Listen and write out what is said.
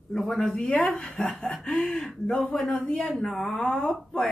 Los buenos días. Los buenos días, no, pues.